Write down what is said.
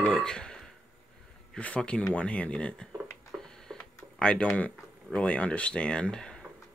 Look. You're fucking one-handing it. I don't really understand.